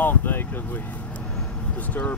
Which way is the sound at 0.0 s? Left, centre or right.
Left.